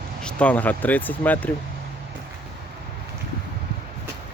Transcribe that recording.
Штанга 30 метрів.